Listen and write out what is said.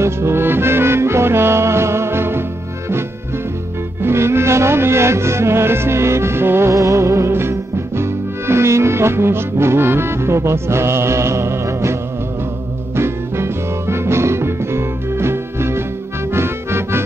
Utolsó hű barát, minden, ami egyszer szép volt, mint a Pest út tobaszát.